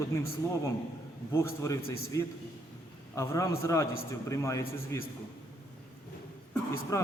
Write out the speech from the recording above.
Одним словом Бог створив цей світ. Авраам з радістю приймає цю звістку. І справді,